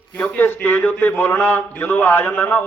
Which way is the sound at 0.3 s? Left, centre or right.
Left.